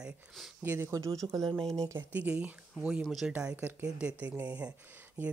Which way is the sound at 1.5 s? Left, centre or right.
Centre.